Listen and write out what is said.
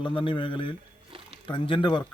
മുള്ളൻതണ്ണി മേഖലയിൽ ട്രഞ്ചിന്റെ വർക്ക്.